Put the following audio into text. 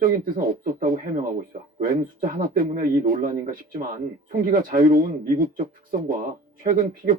적인 뜻은 없었다고 해명하고 있어. 웬 숫자 하나 때문에 이 논란인가 싶지만 총기가 자유로운 미국적 특성과 최근 피격